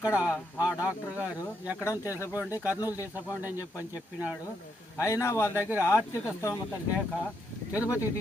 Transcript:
ఇక్కడ ఆ డాక్టర్ గారు ఎక్కడ తీసుకుపోండి, కర్నూలు తీసుకుపోండి అని చెప్పినాడు. అయినా వాళ్ళ దగ్గర ఆర్థిక స్తోమత లేక తిరుపతికి.